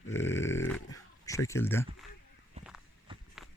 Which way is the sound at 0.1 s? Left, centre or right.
Centre.